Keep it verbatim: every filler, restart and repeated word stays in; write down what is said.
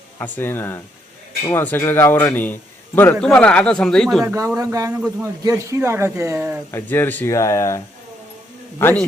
असं आहे ना, तुम्हाला सगळं गावरानी. बरं, तुम्हाला आता समजा इथून तुम्हाला गावरान गाय नको, तुम्हाला जर्सी लागायच्या. जर्सी गाया आणि.